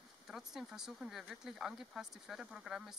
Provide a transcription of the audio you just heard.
Trotzdem versuchen wir wirklich angepasste Förderprogramme.